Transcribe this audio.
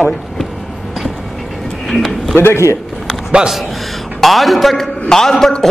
भाई, ये देखिए, बस आज तक।